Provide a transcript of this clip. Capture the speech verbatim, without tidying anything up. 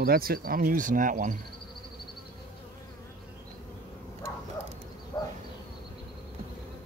Well, that's it. I'm using that one.